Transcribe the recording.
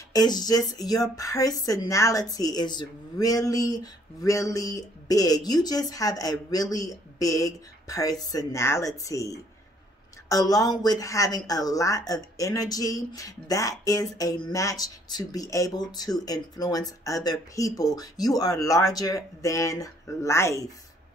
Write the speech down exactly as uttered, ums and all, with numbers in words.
It's just your personality is really, really big. You just have a really big personality. Along with having a lot of energy, that is a match to be able to influence other people. You are larger than life.